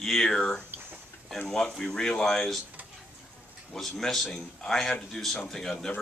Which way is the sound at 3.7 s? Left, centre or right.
Centre.